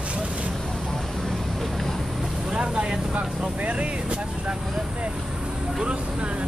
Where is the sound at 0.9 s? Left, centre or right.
Centre.